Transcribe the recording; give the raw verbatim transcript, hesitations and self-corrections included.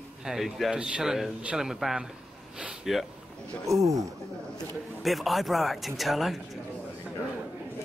Hey, Hey, just chilling, chilling with Bam. Yeah. Ooh, bit of eyebrow acting, Turlough.